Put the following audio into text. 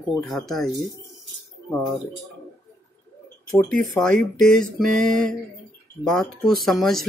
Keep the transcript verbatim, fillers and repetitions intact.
को उठाता है ये। और पैंतालीस डेज में बात को समझ।